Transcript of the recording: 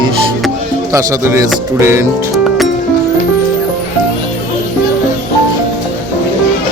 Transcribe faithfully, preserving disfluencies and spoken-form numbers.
তার সাথে রেস্টুরেন্ট।